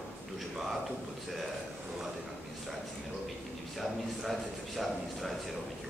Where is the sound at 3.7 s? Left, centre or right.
Centre.